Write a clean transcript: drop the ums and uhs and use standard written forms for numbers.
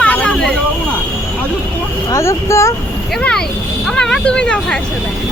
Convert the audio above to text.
আজব তো। এ ভাই, ও মামা, তুমি যাও ভাইয়ের সাথে।